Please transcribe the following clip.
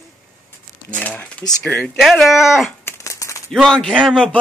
Yeah, he's screwed. Hello! You're on camera,